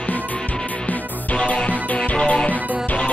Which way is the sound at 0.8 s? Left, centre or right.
Left.